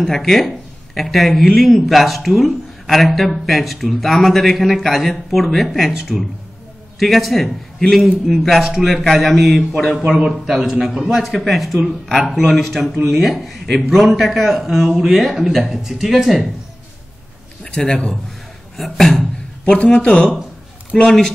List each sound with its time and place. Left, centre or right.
0.0 s speech: centre
10.1 s speech: centre
17.7 s a man's voice: centre
18.8 s speech: centre
19.6 s a man's voice: left